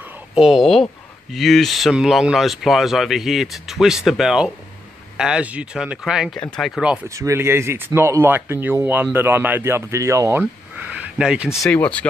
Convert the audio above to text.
Or use some long nose pliers over here to twist the belt as you turn the crank and take it off. It's really easy. It's not like the new one that I made the other video on. Now you can see what's